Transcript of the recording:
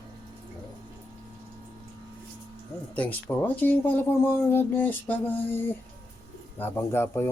Thanks for watching. Follow for more. God bless. Bye-bye. Nabangga pa yung